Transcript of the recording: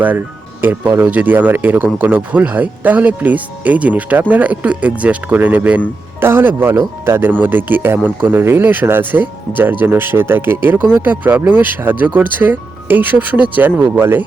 এরপরও যদি আমার এরকম কোনো ভুল হয় তাহলে প্লিজ এই জিনিসটা আপনারা একটু অ্যাডজাস্ট করে নেবেন। তাহলে বলো, তাদের মধ্যে কি এমন কোনো রিলেশন আছে যার জন্য সে তাকে এরকম একটা প্রবলেমে সাহায্য করছে? এইসব শুনে চ্যানবু বলে,